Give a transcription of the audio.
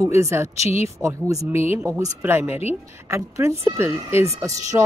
Who is a chief or who is main or who is primary, and principal is a strong.